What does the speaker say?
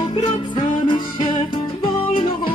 Obracamy się wolno.